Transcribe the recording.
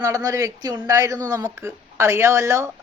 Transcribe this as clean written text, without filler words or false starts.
നടന്നൊരു വ്യക്തി ഉണ്ടായിരുന്നു, നമുക്ക് അറിയാമല്ലോ.